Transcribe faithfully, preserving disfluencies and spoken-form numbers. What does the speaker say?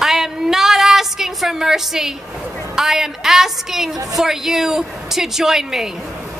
I am not asking for mercy. I am asking for you to join me.